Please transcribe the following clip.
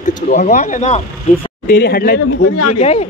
भगवान है ना। तेरी हेडलाइट फूक गई क्या?